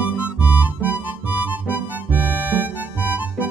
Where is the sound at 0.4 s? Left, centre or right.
Right.